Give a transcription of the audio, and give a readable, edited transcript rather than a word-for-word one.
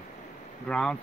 Ground.